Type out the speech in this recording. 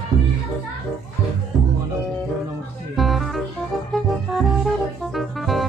Mga nagpupuyo ng gusto eh.